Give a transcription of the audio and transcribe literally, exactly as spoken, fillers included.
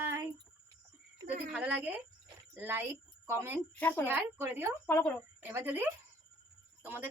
যদি ভালো লাগে like, comment, share করো। শেয়ার করে দিও, ফলো করো। এবার যদি তোমাদের।